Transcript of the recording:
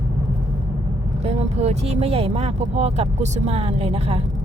เป็นอำเภอที่ไม่ใหญ่มากพอๆกับกุสุมานเลยนะคะ